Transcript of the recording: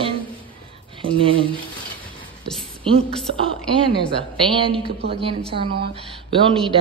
And then the sinks. Oh, and there's a fan you can plug in and turn on. We don't need that.